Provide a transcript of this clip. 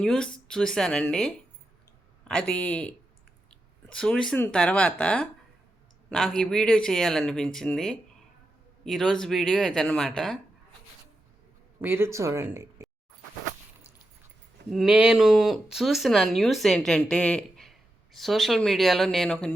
News చూశానండి. అది చూసిన తర్వాత నాకు ఈ వీడియో చేయాలనిపించింది. ఈరోజు వీడియో ఇదన్నమాట, మీరు చూడండి. నేను చూసిన న్యూస్ ఏంటంటే, సోషల్ మీడియాలో నేను ఒక